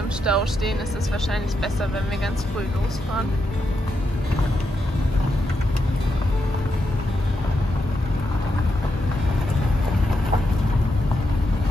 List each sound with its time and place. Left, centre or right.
0.2 s speech: centre